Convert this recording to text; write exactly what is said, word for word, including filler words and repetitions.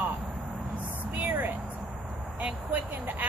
Spirit, and quickened.